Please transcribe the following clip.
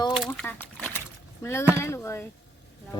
ค่ะ มันเลือแล้วลูกเอ้ย